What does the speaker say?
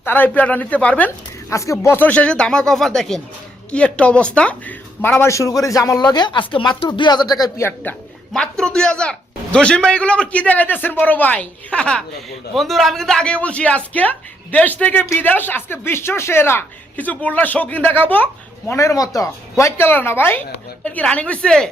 তারা এই পেয়ারটা নিতে পারবেন। আজকে বছর শেষে ধামাকা অফার, দেখেন কি একটা অবস্থা, মারামারি শুরু করেছে আমার লগে। আজকে মাত্র 2000 টাকায় পেয়ারটা, মাত্র 2000। জসিম ভাই, এগুলো আবার কি দেখাইতেছেন বড় ভাই? বন্ধুরা, আমি কিন্তু আগে বলছি, আজকে দেশ থেকে বিদেশ, আজকে বিশ্ব সেরা কিছু বোল্ডার শৌখিন দেখাবো মনের মতো। হোয়াইট কালার না ভাই? এটা কি রানিং হয়েছে?